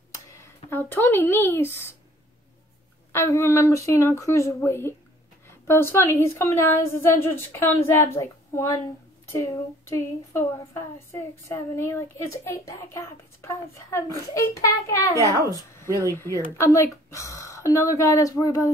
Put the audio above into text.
Now, Tony Nese, I remember seeing on Cruiserweight. But it was funny, he's coming out as his entrance, counting his abs like 1, 2, 3, 4, 5, 6, 7, 8. Like, it's 8-pack ab. He's proud of having his 8-pack ab. Yeah, that was really weird. I'm like, another guy that's worried about